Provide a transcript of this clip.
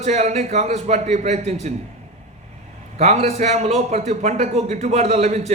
చేయాలని కాంగ్రెస్ పార్టీ ప్రయత్నించింది. కాంగ్రెస్ హయాంలో ప్రతి పంటకు గిట్టుబాటు ధర లభించేది.